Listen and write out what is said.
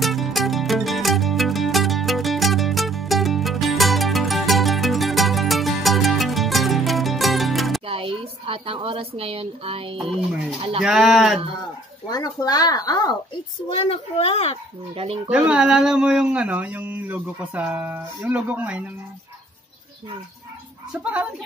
Guys, at ang oras ngayon ay Oh my God! 1 o'clock. Oh, it's 1 o'clock. Galing ko. Di ba, maalala mo yung ano, yung logo ko ngayon ng sa pangalan ko.